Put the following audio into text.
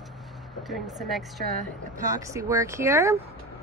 Doing some extra epoxy work here.